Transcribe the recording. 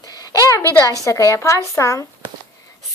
Eğer bir daha şaka yaparsan.